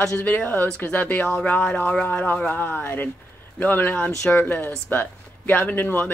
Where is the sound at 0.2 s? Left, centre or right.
Left.